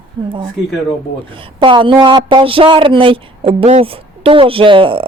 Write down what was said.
Да. Скільки роботи. Па, ну а пожарний був теж.